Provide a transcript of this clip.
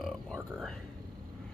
Marker.